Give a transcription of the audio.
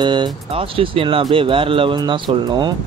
Last சீன்லாம் அப்படியே வேற லெவல்னு தான் சொல்லணும்.